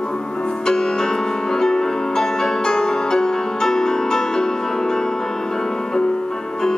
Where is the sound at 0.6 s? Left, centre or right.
Centre.